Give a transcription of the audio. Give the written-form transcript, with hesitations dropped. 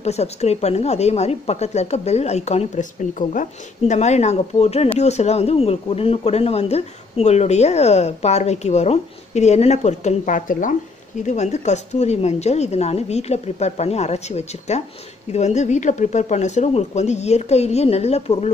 இப்போ சப்ஸ்கிரைப் பண்ணுங்கள். அதே மாதிரி பக்கத்தில் இருக்க பெல் ஐக்கானையும் ப்ரெஸ் பண்ணிக்கோங்க. இந்த மாதிரி நாங்கள் போடுற வீடியோஸ் எல்லாம் வந்து உங்களுக்கு உடனுக்குடன் வந்து உங்களுடைய பார்வைக்கு வரும். இது என்னென்ன பொருட்கள்னு பார்த்துடலாம். இது வந்து கஸ்தூரி மஞ்சள். இது நான் வீட்டில் ப்ரிப்பேர் பண்ணி அரைச்சி வச்சுருக்கேன். இது வந்து வீட்டில் ப்ரிப்பேர் பண்ண சொல்ல உங்களுக்கு வந்து இயற்கையிலேயே நல்ல பொருள்.